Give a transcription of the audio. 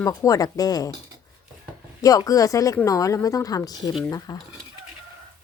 มาคั่วดักแด้ เหยาะเกลือสักเล็กน้อยแล้วไม่ต้องทำเค็มนะคะ